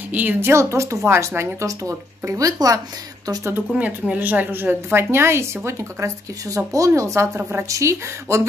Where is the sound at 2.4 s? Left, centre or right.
Right.